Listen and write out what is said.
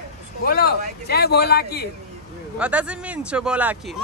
Bolo, Jai Bhola ki. What does it mean, Chobolaki?